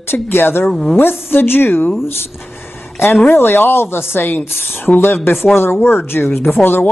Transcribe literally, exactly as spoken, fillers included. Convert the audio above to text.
Together with the Jews, and really all the saints who lived before there were Jews, before there